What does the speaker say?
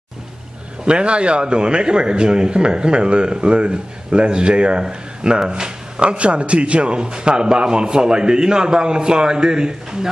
Man, how y'all doing? Man, come here, Junior. Come here, little Les JR. Nah, I'm trying to teach him how to bob on the floor like Diddy. You know how to bob on the floor like Diddy? No.